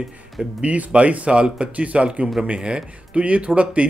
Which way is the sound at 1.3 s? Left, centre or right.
Right.